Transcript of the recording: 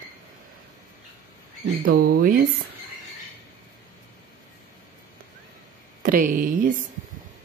2, 3.